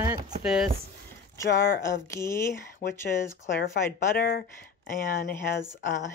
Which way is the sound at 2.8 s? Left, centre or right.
Left.